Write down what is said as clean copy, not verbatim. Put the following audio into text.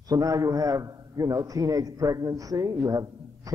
So now you have, teenage pregnancy, you have